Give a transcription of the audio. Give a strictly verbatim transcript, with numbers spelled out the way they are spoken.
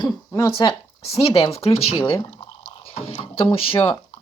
Ми оце снідаємо, включили, тому що.